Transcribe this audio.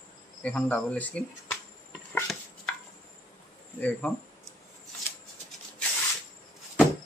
এইখন double screen, এইখন।